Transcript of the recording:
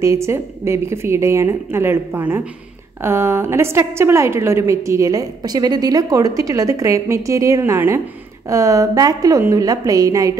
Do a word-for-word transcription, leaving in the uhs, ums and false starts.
പ്രത്യേകിച്ച് ബേബിക്ക് ഫീഡ് ചെയ്യാൻ നല്ല എളുപ്പമാണ്. നല്ല സ്ട്രെച്ചബിൾ ആയിട്ടുള്ളൊരു മെറ്റീരിയൽ. പക്ഷേ ഇവരിതിൽ കൊടുത്തിട്ടുള്ളത് ക്രേപ്പ് മെറ്റീരിയൽ എന്നാണ്. ബാക്കിലൊന്നുമില്ല, പ്ലെയിൻ ആയിട്ട്.